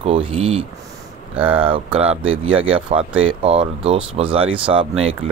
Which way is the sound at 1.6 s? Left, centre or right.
Right.